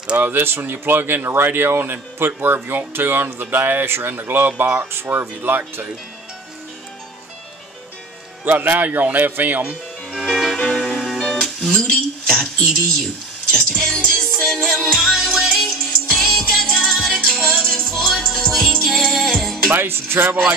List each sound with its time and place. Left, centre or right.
0.2 s speech: right
8.5 s speech: right
10.1 s music: centre
10.5 s music: centre
11.7 s speech: centre
13.5 s music: centre
14.9 s music: centre
17.5 s music: centre
19.7 s speech: right